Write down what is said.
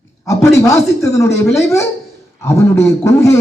அப்படி வாசித்ததனுடைய விளைவு அவனுடைய கொள்கையை.